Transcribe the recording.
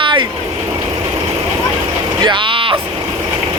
Yes.